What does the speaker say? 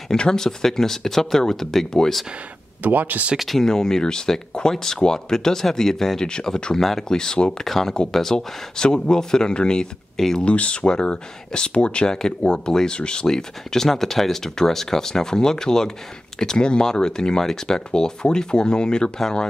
In terms of thickness, it's up there with the big boys. The watch is 16 millimeters thick, quite squat, but it does have the advantage of a dramatically sloped conical bezel, so it will fit underneath a loose sweater, a sport jacket, or a blazer sleeve. Just not the tightest of dress cuffs. Now, from lug to lug, it's more moderate than you might expect. While a 44 millimeter Panerai